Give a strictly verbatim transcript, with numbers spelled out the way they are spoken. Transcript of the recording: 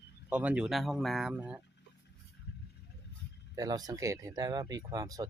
เพราะมันอยู่หน้าห้องน้ำนะฮะ แต่เราสังเกตเห็นได้ว่ามีความสด